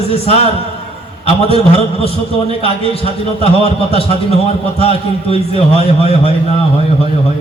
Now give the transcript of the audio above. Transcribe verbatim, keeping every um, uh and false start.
যে স্যার, আমাদের ভারতবর্ষ তো অনেক আগেই স্বাধীনতা হওয়ার কথা, স্বাধীন হওয়ার কথা, কিন্তু এই যে হয় হয় হয় না, হয় হয় হয়।